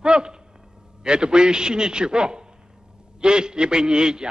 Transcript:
Как? Это бы еще ничего, если бы не.